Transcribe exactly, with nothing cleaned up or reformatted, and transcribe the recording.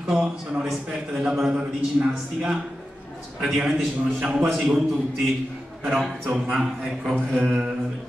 Sono l'esperto del laboratorio di ginnastica, praticamente ci conosciamo quasi con tutti, però insomma, ecco, eh,